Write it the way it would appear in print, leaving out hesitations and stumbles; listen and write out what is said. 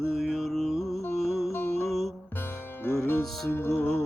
Kırılsın.